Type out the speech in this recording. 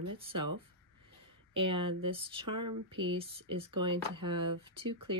Itself. And this charm piece is going to have two clear